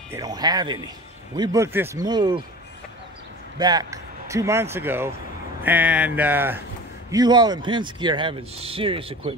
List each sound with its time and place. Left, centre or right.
0.1 s speech: centre
3.5 s speech: centre